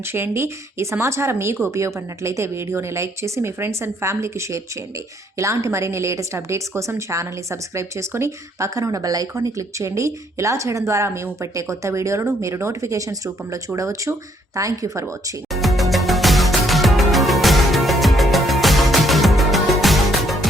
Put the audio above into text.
చేయండి. ఈ సమాచారం మీకు ఉపయోగపడినట్లయితే వీడియోని లైక్ చేసి మీ ఫ్రెండ్స్ అండ్ ఫ్యామిలీకి షేర్ చేయండి. ఇలాంటి మరిన్ని లేటెస్ట్ అప్డేట్స్ కోసం ఛానల్ని సబ్స్క్రైబ్ చేసుకుని పక్కన ఉన్న బెల్ ఐకాన్ని క్లిక్ చేయండి. ఇలా చేయడం ద్వారా మేము పెట్టే కొత్త వీడియోలను మీరు నోటిఫికేషన్స్ రూపంలో చూడవచ్చు. Thank you for watching.